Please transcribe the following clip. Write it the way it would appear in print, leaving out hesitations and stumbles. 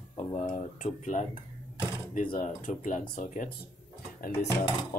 Of a two plug. These are two plug sockets, and these are